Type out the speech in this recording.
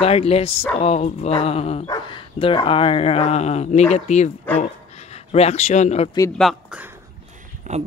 Regardless of there are negative or reaction or feedback.